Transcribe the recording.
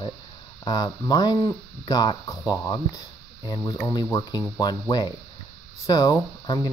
Mine got clogged and was only working one way. So I'm going